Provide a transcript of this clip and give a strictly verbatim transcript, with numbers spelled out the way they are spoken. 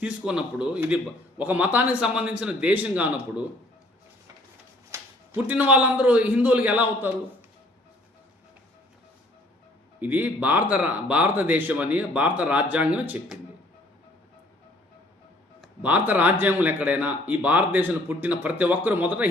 తీసుకున్నప్పుడు, ఇది ఒక మతానికి సంబంధించిన దేశం కానప్పుడు పుట్టిన వాళ్ళందరూ హిందువులకి ఎలా అవుతారు? ఇది భారత రా- భారతదేశం అని భారత రాజ్యాంగం చెప్పింది. భారత రాజ్యాంగంలో ఎక్కడైనా ఈ భారతదేశంలో పుట్టిన ప్రతి ఒక్కరు మొదట.